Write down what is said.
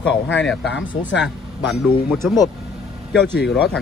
Khẩu 208 số sàn, bản đủ 1.1. Keo chỉ của nó thẳng.